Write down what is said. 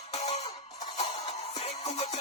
(no speech)